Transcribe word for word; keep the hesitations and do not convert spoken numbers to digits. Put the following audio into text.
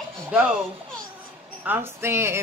Though I'm staying.